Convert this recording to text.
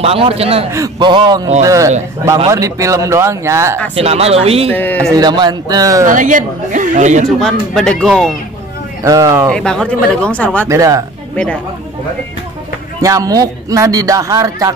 Bangor cenah. Oh, Bohong teu. Iya. Bangor di film doang nya. Si nama leuwih. Asli nama henteu. Ngalian. Oh, iya. Cuman bedegong. Oh, Eh, bangor jeung bedegong sarua. Beda. Beda. Nyamuk na di dahar.